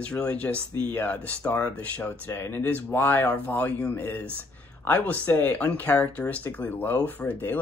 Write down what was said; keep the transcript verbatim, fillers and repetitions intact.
Is really just the, uh, the star of the show today, and it is why our volume is, I will say, uncharacteristically low for a day.